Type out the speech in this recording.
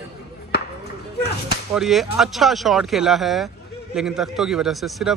और ये अच्छा शॉट खेला है, लेकिन तख्तों की वजह से सिर्फ।